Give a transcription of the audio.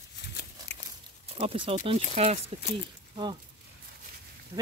Ó, pessoal, o tanto de casca aqui, ó. Tá